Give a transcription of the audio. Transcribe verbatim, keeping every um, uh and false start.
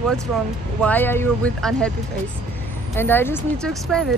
What's wrong? Why are you with unhappy face? And I just need to explain that.